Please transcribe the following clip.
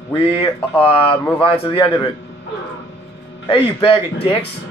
We move on to the end of it. Hey, you bag of dicks.